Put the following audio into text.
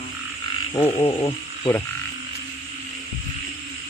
โอ้โอ้โอ้พูดอะ